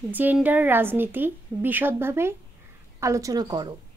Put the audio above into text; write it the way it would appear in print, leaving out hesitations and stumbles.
Gender রাজনীতি বিশদভাবে আলোচনা করো।